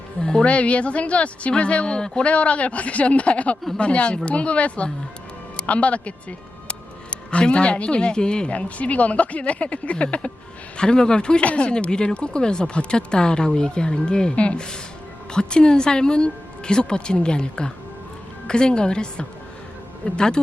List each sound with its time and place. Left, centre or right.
0.4 s speech: left